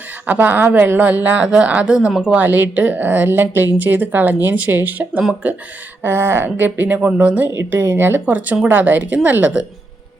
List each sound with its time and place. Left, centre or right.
0.3 s a woman's voice: right
2.4 s a woman's voice: right
6.0 s speech: right
6.7 s a woman's voice: right
7.7 s speech: right
8.2 s a woman's voice: right